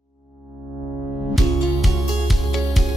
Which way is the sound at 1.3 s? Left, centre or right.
Centre.